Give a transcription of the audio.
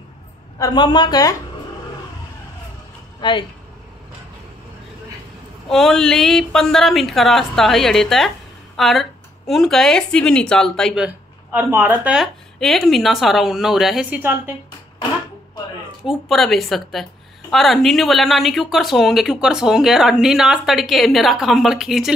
और मामा का आए ओनली 15 मिनट का रास्ता है अड़े तै, और उनका एसी भी नहीं चलता ही। और म्हारा तै एक महीना सारा होना हो रहा है एसी चलते, है ना? ऊपर है बेशक तै। और हन्नी न्यू बोला, "नानी क्यूकर सोओगे, क्यूकर सोओगे?" और हन्नी नै आज तड़के मेरा कंबल खींच।